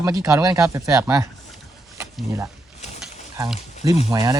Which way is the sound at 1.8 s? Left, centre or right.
Centre.